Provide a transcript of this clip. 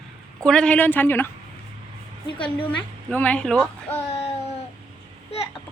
คุณน่าจะให้เลื่อนชั้นอยู่เนาะ มีคนดูไหม รู้ไหมรู้ เออเพื่อ